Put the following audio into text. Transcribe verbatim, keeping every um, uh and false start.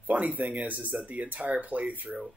Funny thing is, is that the entire playthrough,